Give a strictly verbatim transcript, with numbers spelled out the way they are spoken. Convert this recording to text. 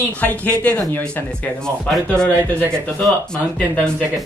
背景程度に用意したんですけれども、バルトロライトジャケットとマウンテンダウンジャケット。